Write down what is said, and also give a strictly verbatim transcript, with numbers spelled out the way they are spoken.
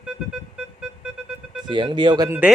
เสียงเดียวกันเด๊ะ